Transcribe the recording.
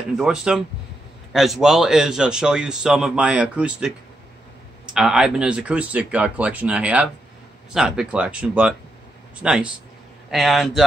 Endorsed them, as well as show you some of my acoustic, Ibanez acoustic collection I have. It's not a big collection, but it's nice. And